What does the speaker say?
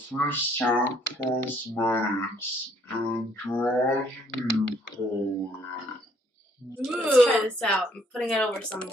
Jeffree Star Cosmetics Androgyny Palette. Ooh. Let's try this out. I'm putting it over some.